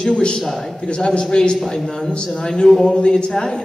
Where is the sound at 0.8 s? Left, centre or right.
Left.